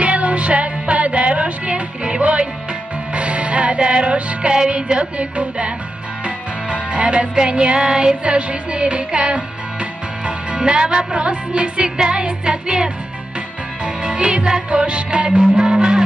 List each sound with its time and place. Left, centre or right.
0.0 s music: right
14.0 s music: right